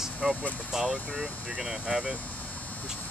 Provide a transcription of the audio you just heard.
Help with the follow through. You're gonna have it.